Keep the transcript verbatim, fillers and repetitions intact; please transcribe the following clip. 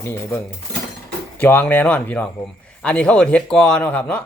นี่ให้เบิ่งนี่ จองแน่นอนพี่น้องผม อันนี้เขาเอิ้นเห็ดกอเนาะครับเนาะ